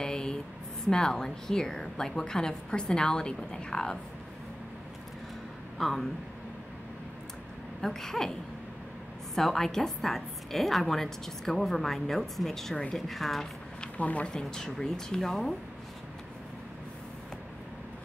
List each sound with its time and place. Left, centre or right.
0.0 s a sound: centre
0.8 s a woman's voice: centre
5.8 s speech: centre
7.8 s a woman's voice: centre
9.3 s a woman's voice: centre
13.9 s speech: left
14.2 s a woman's voice: centre